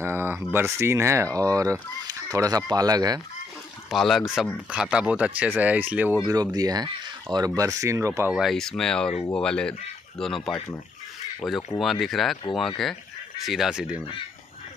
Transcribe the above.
बरसीन है और थोड़ा सा पालक है। पालक सब खाता बहुत अच्छे से है, इसलिए वो भी रोप दिए हैं। और बरसीन रोपा हुआ है इसमें और वो वाले दोनों पार्ट में। वो जो कुआं दिख रहा है, कुआं के सीधा सीधे में।